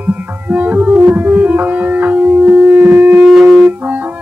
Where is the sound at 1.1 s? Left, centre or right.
Right.